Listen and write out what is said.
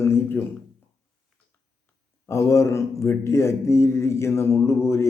നീക്കും. അവർ വെട്ടി അഗ്നിയിലിരിക്കുന്ന മുള്ളുപോലെ.